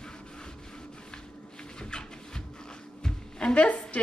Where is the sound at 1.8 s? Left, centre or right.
Left.